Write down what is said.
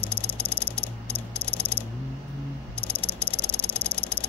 (no speech)